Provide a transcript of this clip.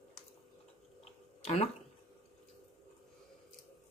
Enak.